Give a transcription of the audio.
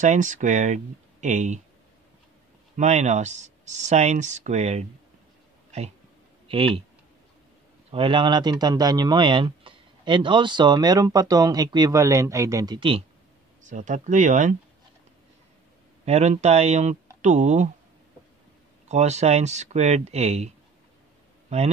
Sin squared A minus sin squared A. So, kailangan natin tandaan yung mga yan. And also, meron pa tong equivalent identity. So, tatlo yon. Meron tayong 2 cosine squared A minus